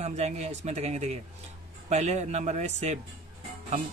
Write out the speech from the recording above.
हम जाएंगे, इसमें देखेंगे, देखिए पहले नंबर में सेव, हम।